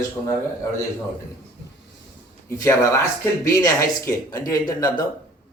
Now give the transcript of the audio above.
చేసుకున్నారుగా, ఎవరు చేసిన ఒకటి. If you're rascal, be in a high scale అంటే ఏంటంటే అర్థం?